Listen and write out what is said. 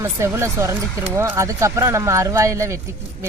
நம்ம செவுல சுரண்டிக்கிருவோம். அதுக்கப்புறம் நம்ம அருவாயில வெட்டி.